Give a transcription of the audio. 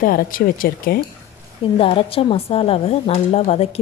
அரைச்சி வச்சுருக்கேன். இந்த அரைச்ச மசாலாவை நல்லா வதக்கி.